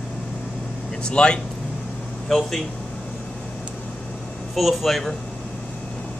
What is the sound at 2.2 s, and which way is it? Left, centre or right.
Speech, centre.